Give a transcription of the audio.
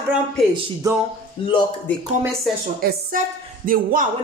Instagram page, she don lock the comment section except the one wey.